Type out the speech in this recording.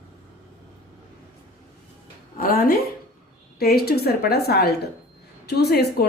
అలానే టేస్ట్కి సరిపడా సాల్ట్ చూసి వేసుకోండి.